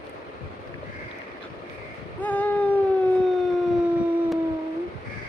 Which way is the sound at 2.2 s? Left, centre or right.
Centre.